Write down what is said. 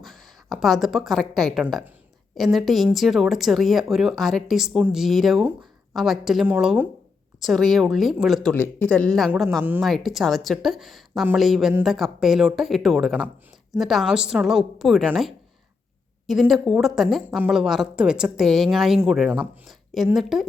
അപ്പോൾ അതിപ്പോൾ കറക്റ്റായിട്ടുണ്ട്. എന്നിട്ട് ഇഞ്ചിയുടെ കൂടെ ചെറിയ ഒരു അര ടീസ്പൂൺ ജീരകവും ആ വറ്റൽ മുളകും ചെറിയ ഉള്ളി വെളുത്തുള്ളി ഇതെല്ലാം കൂടെ നന്നായിട്ട് ചതച്ചിട്ട് നമ്മൾ ഈ വെന്ത കപ്പയിലോട്ട് ഇട്ട് കൊടുക്കണം. എന്നിട്ട് ആവശ്യത്തിനുള്ള ഉപ്പും ഇടണേ. ഇതിന്റെ കൂടെ തന്നെ നമ്മൾ വറുത്ത് വെച്ച തേങ്ങായും കൂടെ ഇടണം. എന്നിട്ട്.